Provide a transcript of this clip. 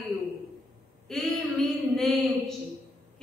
Iminente.